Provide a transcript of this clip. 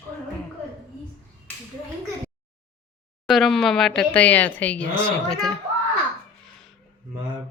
રમવા માટે તૈયાર થઈ ગયા છે બધા.